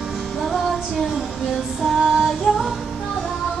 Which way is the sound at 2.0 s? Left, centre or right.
Right.